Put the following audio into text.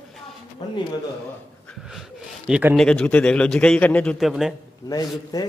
पन्नी में तो है। ये कन्ने के जूते देख लो, जिका ये कन्ने जूते अपने नए जूते।